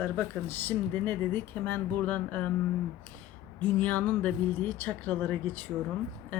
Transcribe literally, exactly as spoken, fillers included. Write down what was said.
Bakın şimdi ne dedik? Hemen buradan ım, dünyanın da bildiği çakralara geçiyorum.